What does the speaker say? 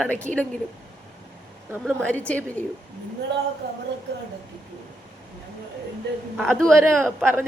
അടക്കിയില്ലെങ്കിലും നമ്മൾ മരിച്ചേ പിരിയൂ. നിങ്ങളാ കബറൊക്കെ അടക്കിക്കോ. ഞങ്ങൾ എന്റെ അതുവരെ പറഞ്ഞ.